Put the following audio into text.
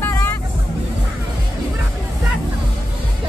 Una princesa.